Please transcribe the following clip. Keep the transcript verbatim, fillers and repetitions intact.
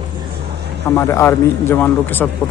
हमारे आर्मी जवान लोग के साथ फोटो।